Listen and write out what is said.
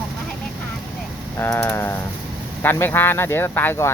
มาให้แม่ค้านี่แหละ เออกันไม่ค้านะ เดี๋ยวจะตายก่อน